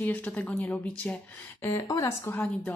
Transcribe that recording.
Jeszcze tego nie robicie. Oraz, kochani, do